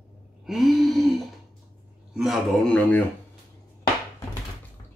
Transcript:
Madonna mia.